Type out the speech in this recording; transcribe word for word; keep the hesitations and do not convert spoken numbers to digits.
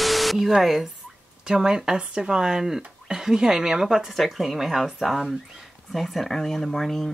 You guys, don't mind Estevan behind me. I'm about to start cleaning my house. Um, it's nice and early in the morning.